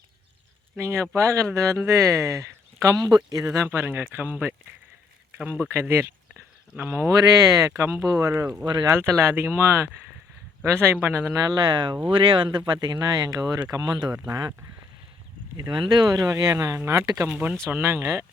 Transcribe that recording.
நீங்கள் பார்க்குறது வந்து கம்பு. இதுதான் பாருங்கள் கம்பு, கம்பு கதிர். நம்ம ஊரே கம்பு ஒரு காலத்தில் அதிகமாக விவசாயம் பண்ணதுனால ஊரே வந்து பார்த்திங்கன்னா எங்கள் ஊர் கம்மந்தூர் தான். இது வந்து ஒரு வகையான நாட்டு கம்புன்னு சொன்னாங்க.